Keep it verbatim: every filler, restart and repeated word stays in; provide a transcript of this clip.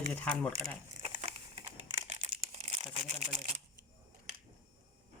จะทานหมดก็ได้ ผสมกันไปเลยครับ